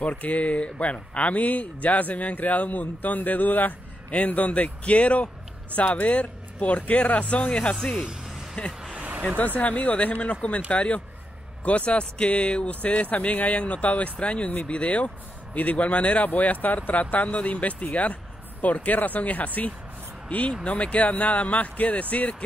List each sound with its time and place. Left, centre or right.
0.0 s speech: left
8.9 s a sound: right
9.6 s speech: left